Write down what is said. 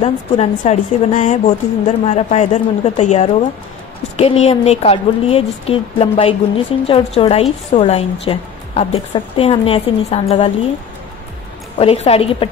पुरानी साड़ी से बनाया है। बहुत ही सुंदर हमारा पायदान बनकर तैयार होगा। इसके लिए हमने एक कार्डबोर्ड ली है जिसकी लंबाई 19 इंच और चौड़ाई 16 इंच है। आप देख सकते हैं हमने ऐसे निशान लगा लिए और एक साड़ी की पट्टी।